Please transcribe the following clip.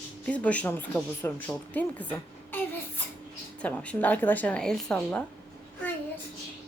Biz boşuna muz kabuğu sormuş olduk, değil mi kızım? Evet. Tamam. Şimdi arkadaşlarına el salla. Hayır.